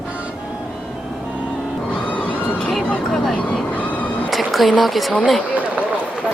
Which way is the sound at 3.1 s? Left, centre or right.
Centre.